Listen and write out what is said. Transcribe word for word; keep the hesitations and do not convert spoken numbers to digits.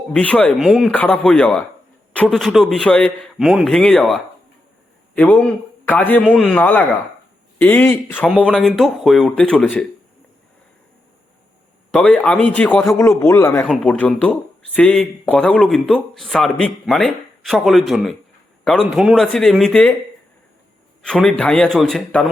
বিষয়ে মন খারাপ হয়ে যাওয়া, ছোট ছোট বিষয়ে মন ভেঙে যাওয়া এবং কাজে মন না লাগা, এই সম্ভাবনা কিন্তু হয়ে উঠতে চলেছে। তবে আমি যে কথাগুলো বললাম এখন পর্যন্ত, সেই কথাগুলো কিন্তু সার্বিক, মানে সকলের জন্যই। কারণ ধনুরাশির এমনিতে শনির ঢাইয়া চলছে, তার।